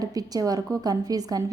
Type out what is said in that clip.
కనిపించే వరకు కన్ఫ్యూజ్.